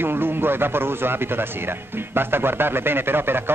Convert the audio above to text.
Un lungo e vaporoso abito da sera. Basta guardarle bene però per accorgersi.